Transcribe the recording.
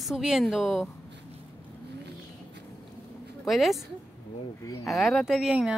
Subiendo. ¿Puedes? Agárrate bien.